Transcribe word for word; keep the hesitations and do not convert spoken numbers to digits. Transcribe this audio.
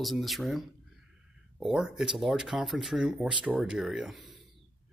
In this room, or it's a large conference room or storage area.